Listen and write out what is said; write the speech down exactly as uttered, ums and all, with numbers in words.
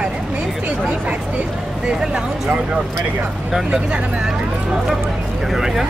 Main stage नहीं, back stage. There is a lounge. Lounge, lounge, मैं लेके आया। लेके जाना मैं।